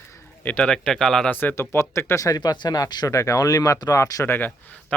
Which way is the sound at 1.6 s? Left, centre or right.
Left.